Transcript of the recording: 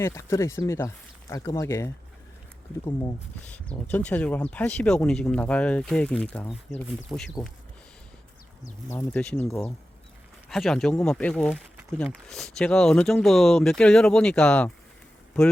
딱 들어 있습니다. 깔끔하게. 그리고 뭐 전체적으로 한 80여 군이 지금 나갈 계획이니까 여러분들 보시고 마음에 드시는 거 아주 안 좋은 것만 빼고, 그냥 제가 어느 정도 몇 개를 열어보니까.